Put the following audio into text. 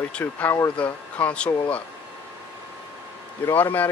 To power the console up. It automatically